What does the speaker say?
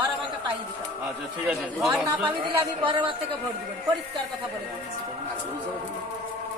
ঘর আমাকে পাইয়ে দিতে হবে। আচ্ছা ঠিক আছে। ঘর না পাইয়ে দিলে আমি পরের বার থেকে ভোট দিব, পরিষ্কার কথা বলে দিচ্ছি।